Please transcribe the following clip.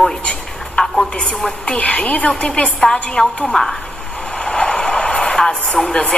Noite, aconteceu uma terrível tempestade em alto mar. As ondas